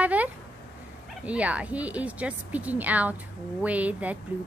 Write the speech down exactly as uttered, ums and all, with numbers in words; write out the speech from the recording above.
Yeah, he is just picking out where that blue